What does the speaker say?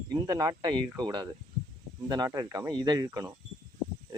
இந்த நாட்டை இழுக்கக்கூடாது. இந்த நாட்டை இழுக்காமல் இதை இழுக்கணும்.